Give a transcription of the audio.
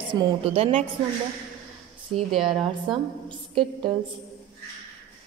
Let's move to the next number. See, there are some skittles.